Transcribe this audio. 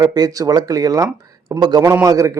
பேச்சு வழக்கில் எல்லாம் ரொம்ப கவனமாக இருக்க.